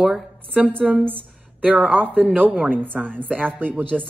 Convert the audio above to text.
Symptoms, there are often no warning signs. The athlete will just